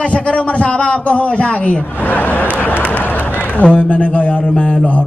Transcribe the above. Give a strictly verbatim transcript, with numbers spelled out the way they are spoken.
शुक्र उमर साहब, आपको होश आ गई है। ओए, मैंने कहा, यार, मैं लाहौर।